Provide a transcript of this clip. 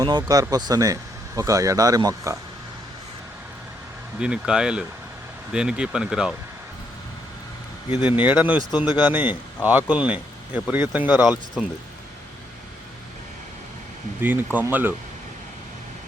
Conocarpus అనే ఒక ఎడారి మొక్క. దీని కాయలు దేనికి పనికిరావు. ఇది నీడను ఇస్తుంది కానీ ఆకుల్ని విపరీతంగా రాల్చుతుంది. దీని కొమ్మలు.